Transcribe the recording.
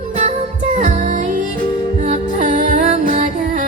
น้ำใจ หากเธอมาได้